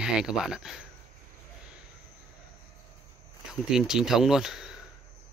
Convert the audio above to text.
Hay các bạn ạ. Thông tin chính thống luôn.